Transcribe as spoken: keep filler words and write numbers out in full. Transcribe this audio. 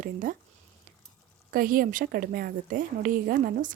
ಕಹಿ ಅಂಶ ಕಡಿಮೆ ಆಗುತ್ತೆ. ನೋಡಿ, ಈಗ ನಾನು.